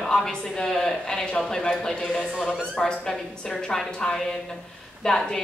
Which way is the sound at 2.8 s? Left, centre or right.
Centre.